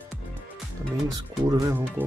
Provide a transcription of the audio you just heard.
Tá bem escuro, né? Vamos colocar.